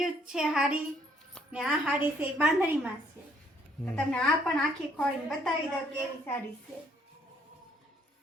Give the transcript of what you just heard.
છે હાડી ને આ હાડી છે એ બાંધણીમાં છે. તો તમને આ પણ આખી ખોલીને બતાવી દઉં કેવી સાડી છે.